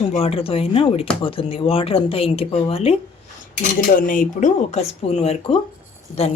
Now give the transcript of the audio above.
వాటర్తో అయినా ఉడికిపోతుంది. వాటర్ అంతా ఇంకిపోవాలి. ఇందులోనే ఇప్పుడు ఒక స్పూన్ వరకు.